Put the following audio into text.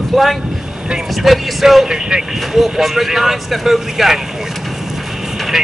Plank, steady yourself, walk in a straight line, step over the gap.